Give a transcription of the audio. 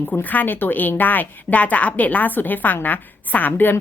คุณค่าในตัวเองได้ ดาจะอัปเดตล่าสุดให้ฟังนะ 3 เดือน